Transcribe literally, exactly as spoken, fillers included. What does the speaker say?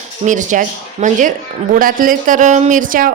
मिरच्या, म्हणजे बुडातले तर मिरच्या.